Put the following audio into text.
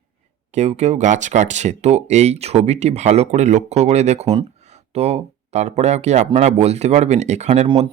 কেউ কেউ গাছ কাটছে। তো এই ছবিটি ভালো করে লক্ষ্য করে দেখুন। তো তারপরে কি আপনারা বলতে পারবেন এখানের মধ্যে?